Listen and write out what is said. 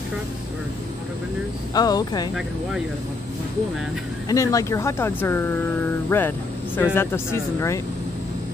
Trucks or hot dog vendors. Oh, okay. Back in Hawaii, you had a Makua Man. And then, like, your hot dogs are red. So is that the season, right?